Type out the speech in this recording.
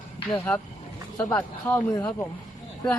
หนึ่งครับสะบัดข้อมือครับผมเพื่อ